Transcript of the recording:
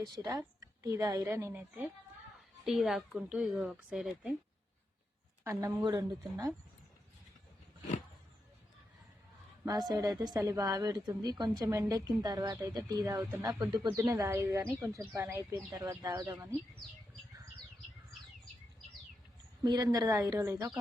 చేసిరా టీ తాగిరా? నేనైతే టీ తాక్కుంటూ ఇగో ఒక సైడ్ అయితే అన్నం కూడా వండుతున్నా. మా సైడ్ అయితే చలి బాగా పెడుతుంది. కొంచెం ఎండెక్కిన తర్వాత అయితే టీ తాగుతున్నా. పొద్దు పొద్దునే తాగేది కానీ కొంచెం పని అయిపోయిన తర్వాత తాగుదామని. మీరందరూ తాగిరో లేదో.